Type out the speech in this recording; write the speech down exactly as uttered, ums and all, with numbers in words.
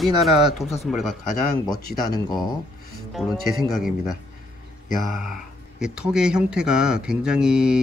우리나라 톱사슴벌레가 가장 멋지다는 거, 물론 제 생각입니다. 야, 이 턱의 형태가 굉장히.